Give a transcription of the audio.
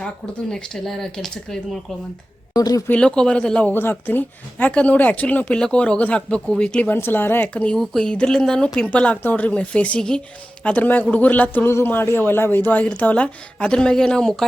ಚಾ ಕುಡ್ದು ನೆಕ್ಸ್ಟ್ ಎಲ್ಲಾರ ಕೆಲ್ಸಕ್ಕೆ ಇದು ಮಾಡ್ಕೊಳಮಂತ. ನೋಡ್ರಿ, ಪಿಲ್ಲೋ ಕವರದೆಲ್ಲ ಒಗೆದು ಹಾಕ್ತೀನಿ. ಯಾಕಂದ್ರೆ ನೋಡಿ, ಆ್ಯಕ್ಚುಲಿ ನಾವು ಪಿಲ್ಲೋ ಕವರ್ ಒಗೆದು ಹಾಕಬೇಕು ವೀಕ್ಲಿ ಒಂದ್ಸಲಾರ. ಯಾಕಂದ್ರೆ ಇವು ಇದ್ರಲಿಂದನೂ ಪಿಂಪಲ್ ಆಗ್ತಾವೆ ನೋಡ್ರಿ ಫೇಸಿಗೆ. ಅದ್ರ ಮ್ಯಾಗ ಹುಡುಗರೆಲ್ಲ ತುಳಿದು ಮಾಡಿ ಅವೆಲ್ಲ ಇದು ಆಗಿರ್ತಾವಲ್ಲ, ಅದ್ರ ಮ್ಯಾಗೆ ನಾವು ಮುಖ.